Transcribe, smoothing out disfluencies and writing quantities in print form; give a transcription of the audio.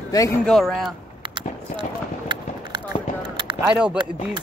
They can go around. I know, but these.